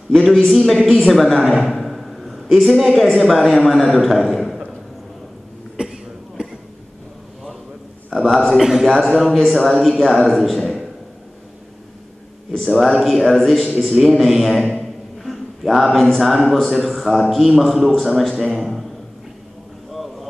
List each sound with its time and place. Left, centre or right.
0.1 s a man's voice: centre
5.8 s cough: centre
8.1 s a man's voice: centre
12.5 s a man's voice: centre
19.9 s a sound: centre